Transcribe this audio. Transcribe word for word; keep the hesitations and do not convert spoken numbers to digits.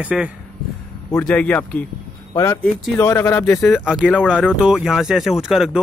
ऐसे उड़ जाएगी आपकी। और आप एक चीज़ और, अगर आप जैसे अकेला उड़ा रहे हो तो यहाँ से ऐसे हुचका रख दो।